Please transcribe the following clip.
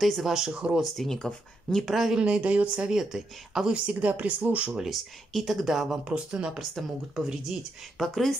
Из ваших родственников неправильно дает советы, а вы всегда прислушивались, и тогда вам просто-напросто могут повредить. По крысе.